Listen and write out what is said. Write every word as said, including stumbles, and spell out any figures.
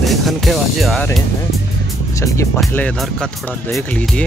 देखन के वाजे आ रहे हैं। चलिए पहले इधर का थोड़ा देख लीजिए।